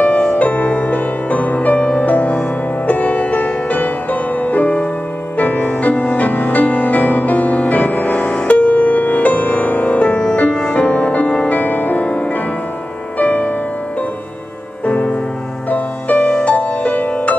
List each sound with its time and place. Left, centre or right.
0.0 s music: left
13.2 s music: left
15.7 s music: left